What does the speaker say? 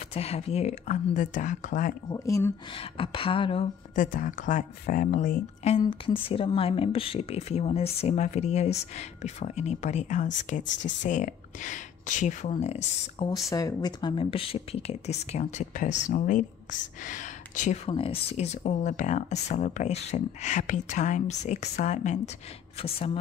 To have you on the Darklight or in a part of the Darklight family, and consider my membership if you want to see my videos before anybody else gets to see it. Cheerfulness. Also, with my membership, you get discounted personal readings. Cheerfulness is all about a celebration, happy times, excitement. For some